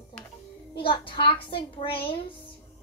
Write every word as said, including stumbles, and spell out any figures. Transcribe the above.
We got Toxic Brains.